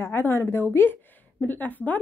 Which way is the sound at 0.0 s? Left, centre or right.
Left.